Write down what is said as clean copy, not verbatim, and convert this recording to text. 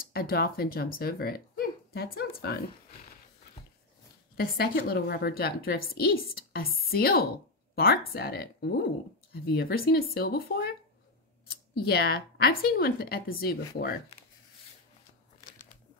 A dolphin jumps over it. That sounds fun. The second little rubber duck drifts east. A seal barks at it. Ooh, have you ever seen a seal before? Yeah, I've seen one at the zoo before.